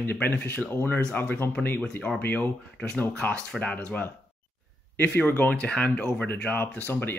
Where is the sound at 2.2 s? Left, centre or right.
Left.